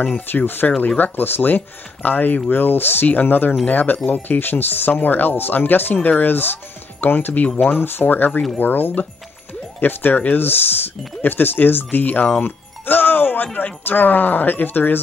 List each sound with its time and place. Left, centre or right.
0.0 s speech: left
0.6 s speech: left
0.9 s speech: left
2.5 s speech: left
12.4 s music: left
13.8 s speech: left